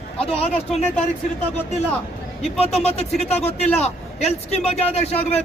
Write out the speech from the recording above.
ಅದು ಆಗಸ್ಟ್ 1ನೇ ತಾರೀಕು ಸಿಗುತ್ತಾ ಗೊತ್ತಿಲ್ಲ, 29ಕ್ಕೆ ಸಿಗುತ್ತಾ ಗೊತ್ತಿಲ್ಲ. ಹೆಲ್ತ್ ಸ್ಕೀಮ್ ಬಗ್ಗೆ ಆದೇಶ ಆಗಬೇಕು.